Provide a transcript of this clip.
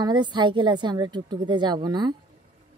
আমাদের সাইকেল আছে, আমরা টুকটুকিতে যাব না।